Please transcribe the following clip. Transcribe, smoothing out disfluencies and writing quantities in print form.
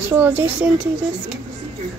Well, this into this.